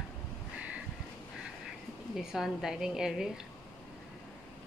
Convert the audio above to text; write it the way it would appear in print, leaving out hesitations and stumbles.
This one dining area.